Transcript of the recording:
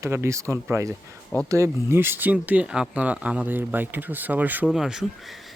টাকা ডিসকাউন্ট প্রাইসে। অতএব নিশ্চিন্তে আপনারা আমাদের বাইক নেটওয়ার্ক সাভার শোরুমে আসুন।